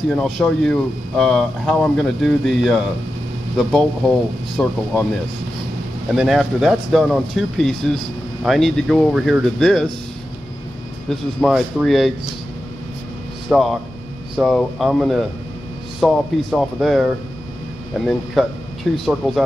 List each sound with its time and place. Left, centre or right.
0.1 s speech: centre
6.1 s speech: centre
11.1 s speech: centre
13.5 s speech: centre